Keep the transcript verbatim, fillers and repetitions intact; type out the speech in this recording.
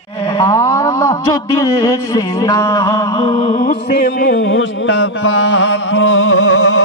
जो दिल से नामूस मुस्तफ़ा को।